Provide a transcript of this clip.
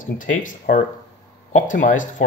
In tapes are optimized for